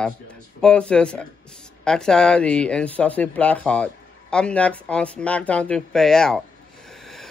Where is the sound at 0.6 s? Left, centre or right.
Centre.